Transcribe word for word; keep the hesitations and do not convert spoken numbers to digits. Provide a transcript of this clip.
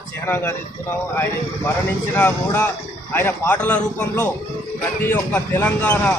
చిహ్నంగా తీసుకున్నాము. ఆయన ఇప్పుడు మరణించినా కూడా ఆయన పాటల రూపంలో ప్రతి ఒక్క తెలంగాణ.